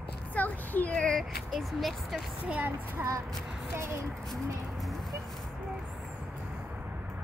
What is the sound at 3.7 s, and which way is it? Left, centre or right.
Speech, right.